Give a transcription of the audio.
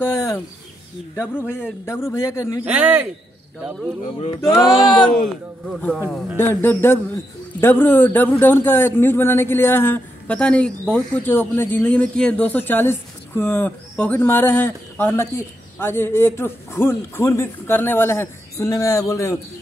डबरू भैया का news डबरू don का एक न्यूज बनाने के लिए आए हैं। पता नहीं बहुत कुछ अपने जिंदगी में किए, 240 पॉकेट मारे हैं और न कि आज एक तो खून भी करने वाले हैं, सुनने में आया बोल रहे हो।